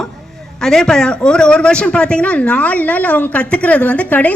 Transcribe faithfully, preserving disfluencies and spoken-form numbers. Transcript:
அதே ப ஒரு ஒரு வருஷம் பார்த்தீங்கன்னா நாலு நாள் அவங்க கற்றுக்கிறது வந்து கடைசி.